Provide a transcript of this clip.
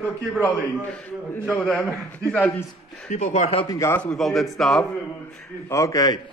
Keep rolling. Show them. These are these people who are helping us with all that stuff. Okay.